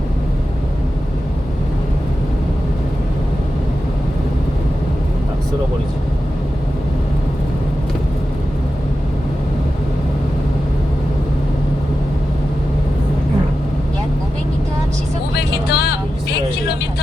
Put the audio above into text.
딱 쓸어버리지. 약 500m 앞 시속 500m 앞 100km.